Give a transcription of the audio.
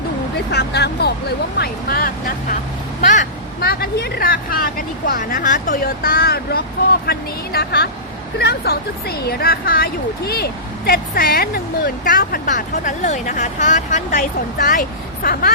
ดูด้วยซ้ำนะบอกเลยว่าใหม่มากนะคะ มากันที่ราคากันดีกว่านะคะ Toyota Rocco คันนี้นะคะ เครื่อง 2.4 ราคาอยู่ที่ 719,000 บาทเท่านั้นเลยนะคะ ถ้าท่านใดสนใจสามารถ